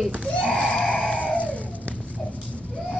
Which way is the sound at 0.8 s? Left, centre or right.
Left.